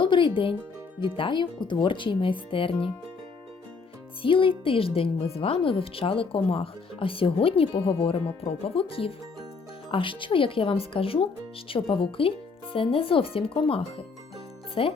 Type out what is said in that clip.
Добрий день! Вітаю у творчій майстерні. Цілий тиждень ми з вами вивчали комах, а сьогодні поговоримо про павуків. А що, як я вам скажу, що павуки – це не зовсім комахи? Це